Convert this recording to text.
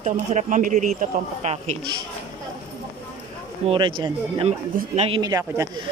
Ito, masarap mamili rito pang package. Mura dyan. Namimili ako dyan.